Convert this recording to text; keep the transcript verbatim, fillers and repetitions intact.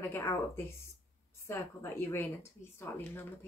Get out of this circle that you're in until you start living on the